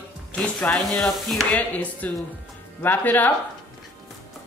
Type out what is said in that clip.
Just drying it up period is to wrap it up.